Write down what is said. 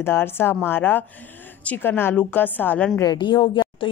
सा हमारा चिकन आलू का सालन रेडी हो गया। तो।